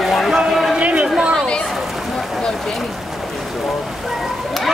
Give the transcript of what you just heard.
Jamie's morals. No, Jamie.